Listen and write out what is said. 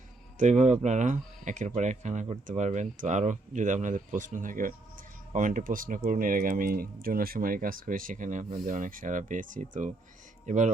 তো এইভাবে আপনারা একের পর এক খানা করতে পারবেন। তো আরও যদি আপনাদের প্রশ্ন থাকে কমেন্টে প্রশ্ন করুন। এর আগে আমি যৌনশুমারি কাজ করে সেখানে আপনাদের অনেক সাড়া পেয়েছি। তো এবার।